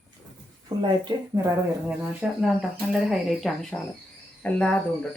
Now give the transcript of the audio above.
ഫുള്ളായിട്ട് മിറർ വരുന്നതാണ്. പക്ഷേ ഇതാണ് കേട്ടോ, നല്ലൊരു ഹൈലൈറ്റാണ് ഷാള്. എല്ലാ ഇതും ഉണ്ട്.